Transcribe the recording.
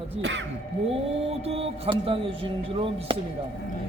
모두 감당해 주시는 줄로 믿습니다.